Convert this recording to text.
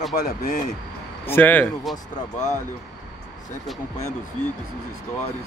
Trabalha bem, confio no vosso trabalho, sempre acompanhando os vídeos, os stories.